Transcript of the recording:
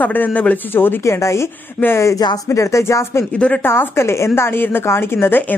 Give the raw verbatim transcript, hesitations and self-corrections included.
അവിടെ നിന്ന് വിളിച്ചു ചോദിക്കേണ്ടായി ജാസ്മിന്റെ അടുത്ത്, ജാസ്മിൻ ഇതൊരു ടാസ്ക് അല്ലേ, എന്താണ് ഈ ഇരുന്ന് കാണിക്കുന്നത്?